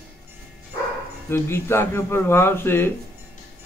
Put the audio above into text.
तो गीता के प्रभाव से।